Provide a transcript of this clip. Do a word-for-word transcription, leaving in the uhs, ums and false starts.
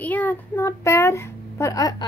Yeah, not bad, but I,